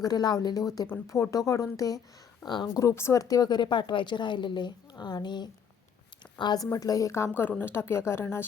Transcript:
वगैरे लावलेले होते, पण फोटो काढून ते ग्रुप्सवरती वगैरे पाठवायचे राहिलेले. आणि आज म्हटलं हे काम करूनच टाकूया, कारण आज.